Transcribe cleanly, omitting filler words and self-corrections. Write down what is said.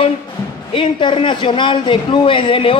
Internacional de Clubes de León.